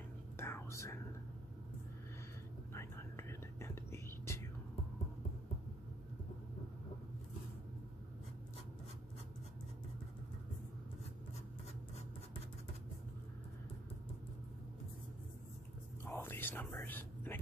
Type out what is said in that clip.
9,982. All these numbers, and it